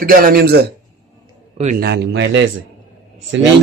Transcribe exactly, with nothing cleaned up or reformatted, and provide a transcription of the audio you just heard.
Pigana mimi mzee. Huyu nani? Mweleze. Simi.